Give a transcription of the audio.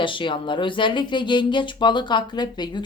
Yaşayanlar, özellikle yengeç, balık, akrep ve